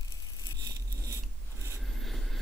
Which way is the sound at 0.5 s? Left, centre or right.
Right.